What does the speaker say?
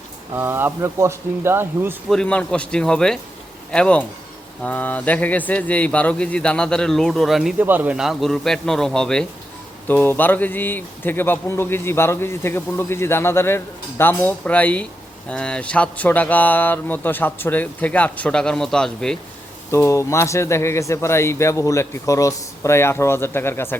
আপনার কস্টিংটা হিউজ পরিমাণ কস্টিং হবে এবং দেখা গেছে যে এই 12 কেজি দানাদারের লোড ওরা নিতে পারবে না, গরুর পেট নরম হবে। তো 12 কেজি থেকে বা 15 কেজি, 12 কেজি থেকে 15 কেজি দানাদারের দামও প্রায় 700 টাকার মতো, 700 থেকে 800 টাকার মতো আসবে। তো মাসে দেখা গেছে প্রায় ব্যয়বহুল একটি খরচ, প্রায় 18,000 টাকার কাছাকাছি।